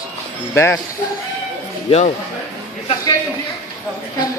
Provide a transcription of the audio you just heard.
I'm back. Yo.